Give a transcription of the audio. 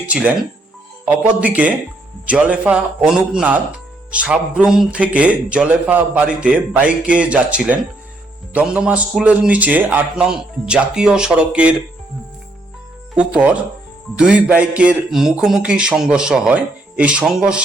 ছিলেন। অপরদিকে জলেফা অনুপনাথ সাবরুম থেকে জলেফা বাড়িতে বাইকে যাচ্ছিলেন। দমদমা স্কুলের নিচে ৮ নং জাতীয় সড়কের উপর দুই বাইকের মুখোমুখি সংঘর্ষ হয়। এই সংঘর্ষ।